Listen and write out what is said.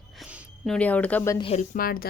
ನೋಡಿ, ಆ ಹುಡ್ಗ ಬಂದು ಹೆಲ್ಪ್ ಮಾಡ್ದ.